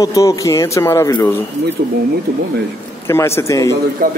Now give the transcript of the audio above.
Motor 500 é maravilhoso. Muito bom, muito bom mesmo. O que mais você tem aí?